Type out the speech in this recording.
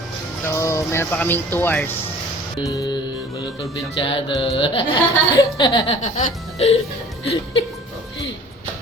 So, meron pa kaming 2 hours. Mga probinsyano.